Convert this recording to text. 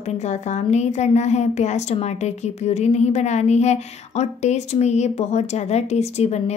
ज़्यादा काम नहीं करना है, प्याज टमाटर की प्यूरी नहीं बनानी है और टेस्ट में ये बहुत ज़्यादा टेस्टी बनने।